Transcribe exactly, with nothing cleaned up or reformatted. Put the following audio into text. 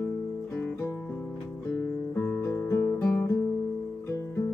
(no speech)